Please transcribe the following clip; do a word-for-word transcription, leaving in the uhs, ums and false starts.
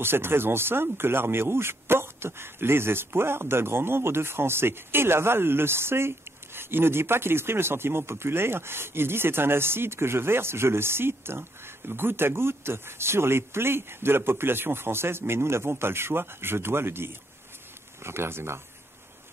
Pour cette raison simple que l'armée rouge porte les espoirs d'un grand nombre de Français. Et Laval le sait. Il ne dit pas qu'il exprime le sentiment populaire, il dit c'est un acide que je verse, je le cite, hein, goutte à goutte, sur les plaies de la population française, mais nous n'avons pas le choix, je dois le dire. Jean-Pierre Azéma.